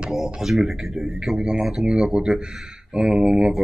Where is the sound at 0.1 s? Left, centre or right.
Centre.